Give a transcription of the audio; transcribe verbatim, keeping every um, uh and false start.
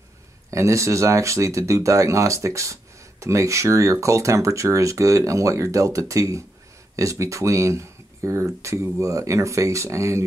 And this is actually to do diagnostics to make sure your cold temperature is good and what your delta T is between your two uh, interface and